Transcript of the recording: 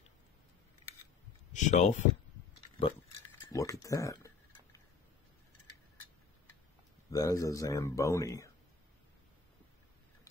Shelf, but look at that. That is a Zamboni.